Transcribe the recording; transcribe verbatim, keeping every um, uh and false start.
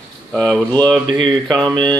Uh, would love to hear your comments.